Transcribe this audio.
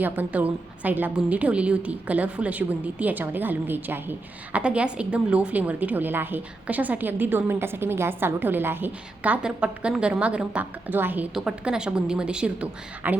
आपण तळून साईडला बुंदी ठेवलेली होती, कलरफुल अशी बुंदी, ती याच्यामध्ये घालून घ्यायची आहे. आता गॅस एकदम लो फ्लेमवरती ठेवलेला आहे. कशासाठी? अगदी 2 मिनिटासाठी मी गॅस चालू ठेवलेला आहे. का तर पटकन गरमागरम पाक जो आहे तो पटकन अशा बुंदीमध्ये शिरतो आणि.